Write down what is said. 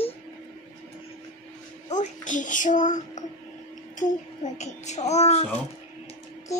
So?